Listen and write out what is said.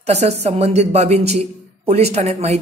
तसंच संबंधित बाबींची पोलीस ठाण्यात माहिती.